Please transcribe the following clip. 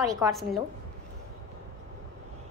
और एक और सुन लो।